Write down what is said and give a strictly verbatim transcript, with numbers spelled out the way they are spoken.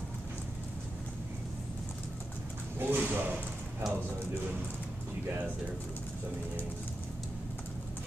What was uh, Palazon doing to you guys there for so many innings?